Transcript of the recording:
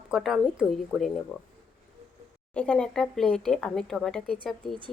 কটা আমি তৈরি করে নেব। এখানে একটা প্লেটে আমি টমেটো কেচাপ দিয়েছি।